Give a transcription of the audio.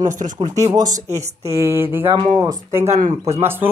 Nuestros cultivos, digamos, tengan pues más fruto.